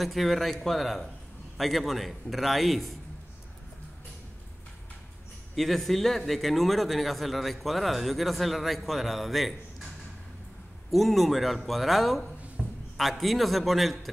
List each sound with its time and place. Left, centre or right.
0.0 s speech: centre
5.6 s speech: centre
10.9 s speech: centre
12.6 s a sound: centre
12.9 s speech: centre